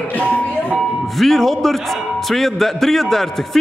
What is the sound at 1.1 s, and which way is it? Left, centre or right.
A man's voice, centre.